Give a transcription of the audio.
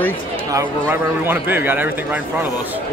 We're right where we want to be. We got everything right in front of us.